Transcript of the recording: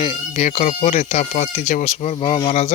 বিয়ে করার পরে তারপর 3-4 বছর পর বাবা মারা যায়।